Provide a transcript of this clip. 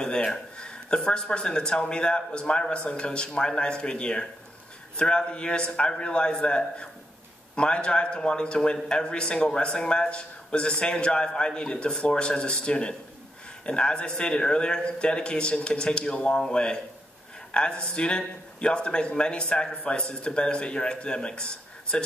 There. The first person to tell me that was my wrestling coach my ninth grade year. Throughout the years, I realized that my drive to wanting to win every single wrestling match was the same drive I needed to flourish as a student. And as I stated earlier, dedication can take you a long way. As a student, you have to make many sacrifices to benefit your academics, such